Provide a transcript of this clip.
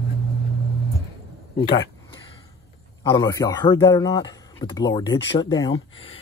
Okay. I don't know if y'all heard that or not, but the blower did shut down.